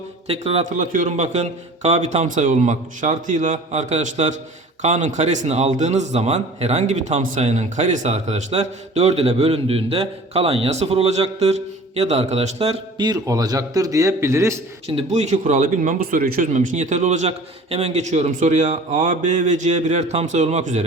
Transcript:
Tekrar hatırlatıyorum bakın. K bir tam sayı olmak şartıyla arkadaşlar K'nın karesini aldığınız zaman herhangi bir tam sayının karesi arkadaşlar 4 ile bölündüğünde kalan ya 0 olacaktır ya da arkadaşlar 1 olacaktır diyebiliriz. Şimdi bu iki kuralı bilmem bu soruyu çözmem için yeterli olacak. Hemen geçiyorum soruya. A, B ve C birer tam sayı olmak üzere.